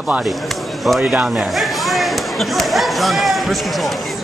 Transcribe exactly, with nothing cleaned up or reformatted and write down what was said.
Body. While you're down there. John, wrist control.